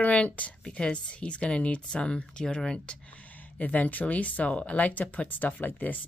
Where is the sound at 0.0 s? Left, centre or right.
Left.